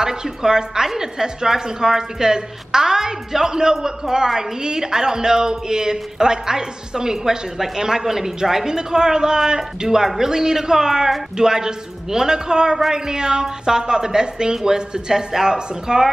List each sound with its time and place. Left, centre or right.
0.0 s a woman's voice: centre